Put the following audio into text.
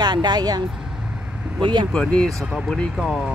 การได้ยัง วันที่เปิดนี่สตรอเบอรี่ก็